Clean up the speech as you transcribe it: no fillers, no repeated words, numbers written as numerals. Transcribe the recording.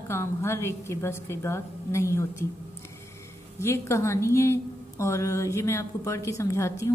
काम हर एक के बस की बात नहीं होती। ये कहानी है और ये मैं आपको पढ़ के समझाती हूँ।